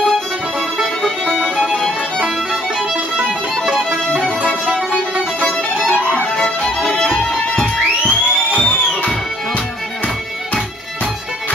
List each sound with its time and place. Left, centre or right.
4.4 s music: right
6.3 s music: centre